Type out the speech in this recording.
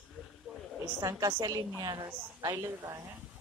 Están casi alineadas. Ahí les va, ¿eh?